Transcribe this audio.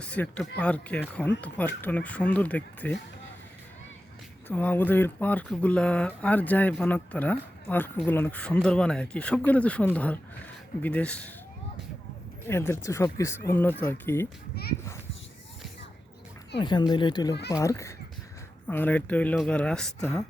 একটা পার্কে এখন। তো পার্কটা অনেক সুন্দর দেখতে। তো আবুধাবির পার্কগুলা আর যাই বানাক তারা, পার্কগুলো অনেক সুন্দর বানায় আর কি। সবগুলো তো সুন্দর, বিদেশ এদের তো সব কিছু উন্নত আর কি। এখান থেকে এটা হলো পার্ক, আর এটা হইলো রাস্তা।